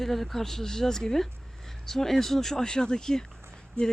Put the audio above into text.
Şeylerle karşılaşacağız gibi. Sonra en son şu aşağıdaki yere.